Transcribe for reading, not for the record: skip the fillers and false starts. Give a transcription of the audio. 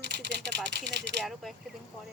সিজনটা পাচ্ছি না, যদি আরো কয়েকটা দিন পরে।